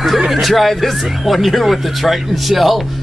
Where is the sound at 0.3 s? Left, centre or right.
Centre.